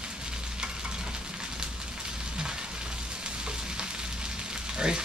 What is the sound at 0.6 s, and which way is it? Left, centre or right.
Frying, right.